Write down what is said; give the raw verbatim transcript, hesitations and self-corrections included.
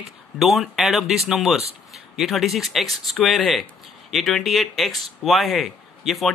Don't add up this numbers. ये thirty six x square है, ये twenty eight x Y है, ये।